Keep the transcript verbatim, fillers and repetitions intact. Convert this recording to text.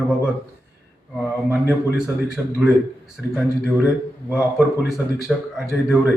बाबत अ, मान्य पोलीस अधीक्षक धुळे श्रीकांतजी देवरे व अपर पोलीस अधीक्षक अजय देवरे.